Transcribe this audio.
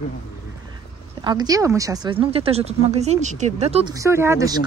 А где мы сейчас возьмем? Ну, где-то же тут магазинчики. Да тут все рядышком.